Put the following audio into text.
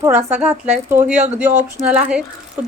थोडासा घातलाय, तोही अगदी ऑप्शनल आहे.